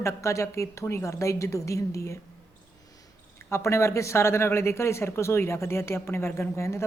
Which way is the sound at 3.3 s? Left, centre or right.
Left.